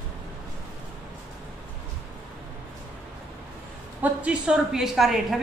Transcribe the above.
2500 रुपये इसका रेट है।